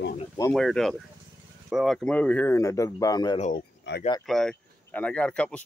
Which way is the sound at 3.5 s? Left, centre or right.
Left.